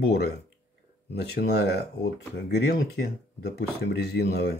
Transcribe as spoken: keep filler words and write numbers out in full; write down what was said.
Приборы, начиная от гренки, допустим, резиновой.